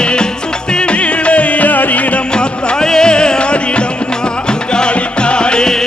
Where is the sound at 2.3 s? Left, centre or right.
Centre.